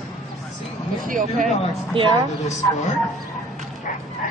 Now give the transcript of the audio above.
Is she okay? Yeah.